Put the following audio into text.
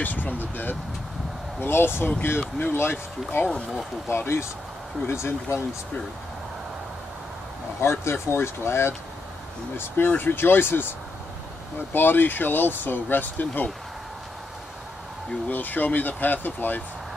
From the dead will also give new life to our mortal bodies through his indwelling Spirit. My heart therefore is glad, and my spirit rejoices. My body shall also rest in hope. You will show me the path of life.